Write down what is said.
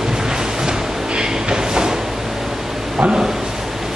One.